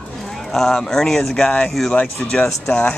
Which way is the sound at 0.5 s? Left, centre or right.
Centre.